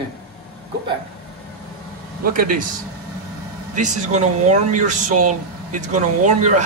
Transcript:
Go back. Look at this. This is gonna warm your soul. It's gonna warm your